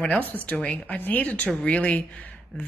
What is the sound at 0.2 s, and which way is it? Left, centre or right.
Speech, left.